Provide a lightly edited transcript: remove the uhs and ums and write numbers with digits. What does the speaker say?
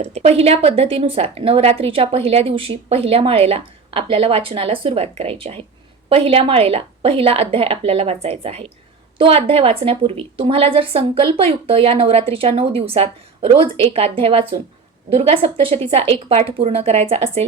पहिल्या पद्धतीनुसार नवरात्रीच्या पहिल्या दिवशी पहिल्या माळेला आपल्याला वाचनाला सुरुवात करायची आहे. पहिल्या माळेला पहिला अध्याय आपल्याला वाचायचा आहे. तो अध्याय वाचण्यापूर्वी तुम्हाला जर संकल्पयुक्त या नवरात्रीच्या 9 दिवसात रोज एक अध्याय वाचून दुर्गा सप्तशतीचा एक पाठ पूर्ण करायचा असेल.